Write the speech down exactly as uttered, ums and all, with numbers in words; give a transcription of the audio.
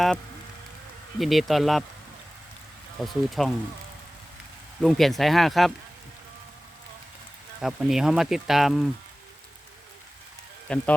บ ยินดีต้อนรับ เข้าสู่ช่อง ลุงเพียรสายห้าครับ ครับวันนี้เรามาติดตาม กันต่อ